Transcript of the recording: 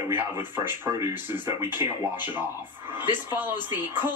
That we have with fresh produce is that we can't wash it off. This follows the